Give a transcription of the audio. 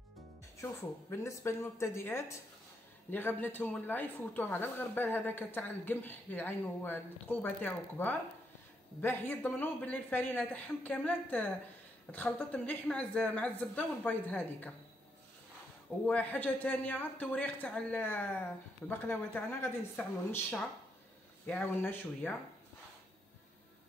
شوفوا بالنسبة للمبتدئات اللي غبنتهم ولا يفوتوها على الغربال هذاك تاع القمح اللي عينو الثقوبه تاعو كبار، باه يضمنوا باللي الفرينة تاعهم كاملة تخلطت مليح مع الزبدة والبيض هذيك. وحاجه تانية، التوريق تاع البقلاوه تاعنا غادي نستعملوا النشا يعاوننا شوية.